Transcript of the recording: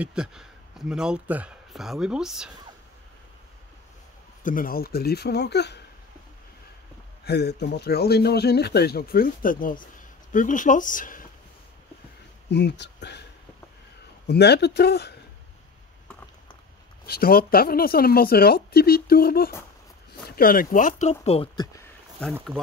Mit einem alten VW-Bus, einem alten Lieferwagen. Hat noch Material drin wahrscheinlich, der ist noch gefüllt, hat noch das Bügelschloss. Und nebendran steht einfach noch so ein Maserati Biturbo, ein Quattroporte. Ein